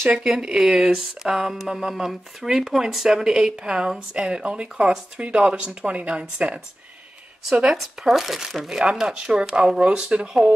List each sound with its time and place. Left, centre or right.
0.1 s speech: centre
7.7 s speech: centre
9.0 s speech: centre